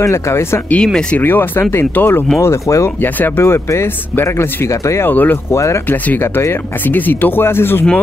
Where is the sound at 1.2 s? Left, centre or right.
Left.